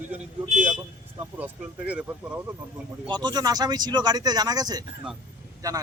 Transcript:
দুজন ইনজুরকে এখন ইসলামপুর হসপিটাল থেকে রেফার করা হলো north Bengal medical. কতজন আসামি ছিল গাড়িতে জানা গেছে? না। জানা।